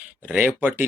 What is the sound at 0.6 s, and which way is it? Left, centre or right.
Speech, right.